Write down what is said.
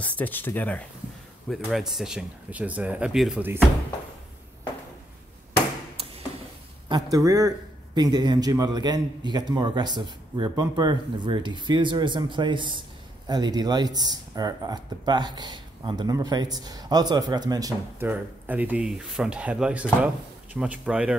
Stitched together with red stitching, which is a beautiful detail. At the rear, being the AMG model again, you get the more aggressive rear bumper, the rear diffuser is in place, LED lights are at the back on the number plates. Also, I forgot to mention there are LED front headlights as well, which are much brighter.